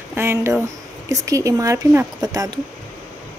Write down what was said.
And इसकी MRP मैं आपको बता दूँ।